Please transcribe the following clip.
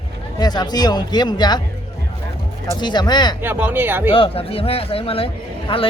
เนี่ย 34 ของเกมจ้ะ 34 35 เนี่ย บอกนี่อ่ะพี่ เออ 34 35 ใส่มาเลย อัดเลย